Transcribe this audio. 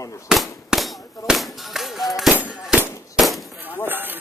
On yourself.